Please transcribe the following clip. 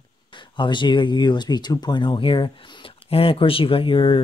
Obviously, you got your USB 2.0 here. And of course, you've got your